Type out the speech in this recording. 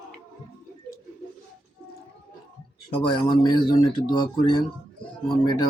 সবাই আমার মেয়ের জন্য একটু দোয়া করিয়েন। আমার মেয়েটা।